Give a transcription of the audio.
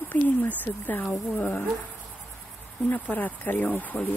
Pe inimă să dau un aparat care eu înfoliat.